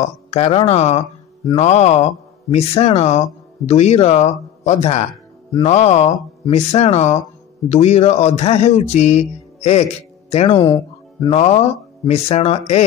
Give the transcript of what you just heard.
କାରଣ 9 ମିଶାଣ 2ର ଅଧା, 9 ମିଶାଣ 2ର ଅଧା ହେଉଛି 1। ତେଣୁ 9 ମିଶାଣ।